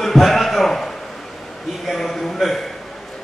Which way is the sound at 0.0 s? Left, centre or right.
Centre.